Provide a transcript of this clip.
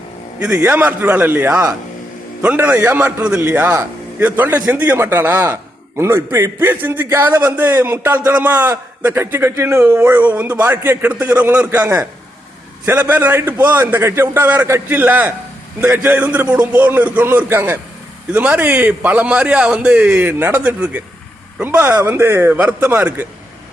இது ஏமாற்று வேலை இல்லையா? தொண்டனை ஏமாற்றுறது இல்லையா? இதை தொண்டை சிந்திக்க மாட்டானா? இன்னும் இப்பயே சிந்திக்காத வந்து முட்டாள்தனமா இந்த கட்சி கட்சின்னு வந்து வாழ்க்கையை கெடுத்துக்கிறவங்களும் இருக்காங்க. சில பேர் ரைட்டு போ, இந்த கட்சியை விட்டா வேற கட்சி இல்ல, இந்த கட்சியில இருந்துட்டு போடும் போன்னு இருக்கணும்னு இருக்காங்க. இது மாதிரி பல மாதிரியா வந்து நடந்துட்டு இருக்கு. ரொம்ப வந்து வருத்தமா இருக்கு.